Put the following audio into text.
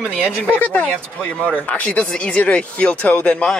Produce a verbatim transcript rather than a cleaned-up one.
In the engine bay for when you have to pull your motor. Actually, this is easier to heel toe than mine.